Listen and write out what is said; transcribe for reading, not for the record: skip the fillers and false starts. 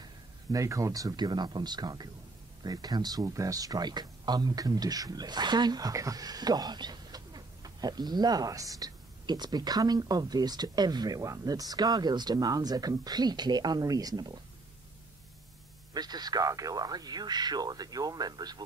NACODS have given up on Scargill. They've cancelled their strike unconditionally. Thank God. At last, it's becoming obvious to everyone that Scargill's demands are completely unreasonable. Mr. Scargill, are you sure that your members will